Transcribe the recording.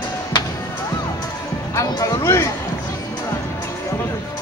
Vamos, Carlos Luis.